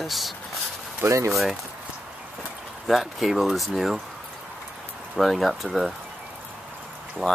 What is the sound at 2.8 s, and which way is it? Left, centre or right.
Speech, centre.